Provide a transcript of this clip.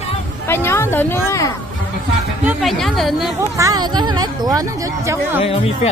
Pais nyob ntawm nws, koj pais nyob ntawm nws qub qab koj thiaj li tuav neeg coob coob.